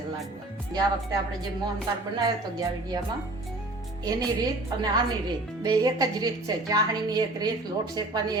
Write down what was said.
લાડવા. ગયા વખતે આપણે જે મોહનથાળ બનાવ્યો હતો ગયા વિડીયામાં, એની રીત અને આની રીત બે એક જ રીત છે. ચાહણીની એક રીત, લોટ શેકવાની.